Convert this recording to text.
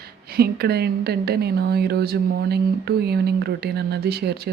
ఇక్కడ ఏంటంటే నేను ఈరోజు morning to evening routine అన్నది షేర్.